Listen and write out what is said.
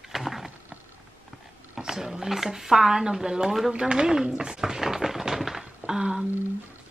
So he's a fan of the Lord of the Rings.